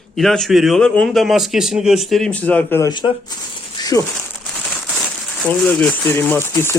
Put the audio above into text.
İlaç veriyorlar. Onun da maskesini göstereyim size arkadaşlar. Şu. Onu da göstereyim maskesini.